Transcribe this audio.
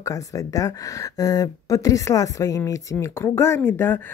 Показывать, да, потрясла своими этими кругами, да.